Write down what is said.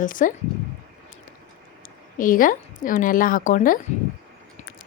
ಈಗ ಇವನ್ನೆಲ್ಲ ಹಾಕ್ಕೊಂಡು.